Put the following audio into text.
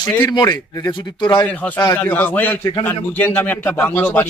সিথির মোড়ে যে সুদীপ্ত রায় হসপিটাল সেখানে নিজের নামে একটা বাংলো বাড়ি।